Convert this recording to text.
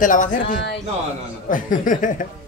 Te la va a hacer, tío. No, no, no.